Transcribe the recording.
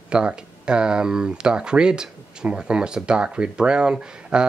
Dark red, it's like almost a dark red brown.